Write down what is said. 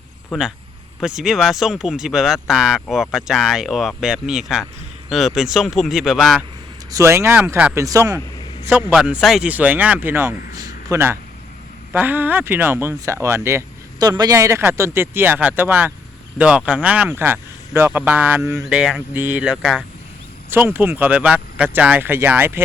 พู้นน่ะ เพิ่นสิมีว่าทรงพุ่มที่แบบว่าตากออกกระจายออกแบบนี้ค่ะ เป็นทรงพุ่มที่แบบว่าสวยงามค่ะ เป็นทรงบอนไซที่สวยงามพี่น้อง พู้นน่ะ ป๊าด พี่น้องเบิ่งสะออนเด้ ต้นบ่ใหญ่เด้อค่ะ ต้นเตี้ยๆ ค่ะ แต่ว่าดอกก็งามค่ะ ดอกก็บานแดงดี แล้วก็ทรงพุ่มก็แบบว่ากระจายขยายแผ่